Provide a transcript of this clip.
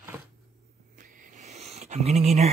I'm gonna get her.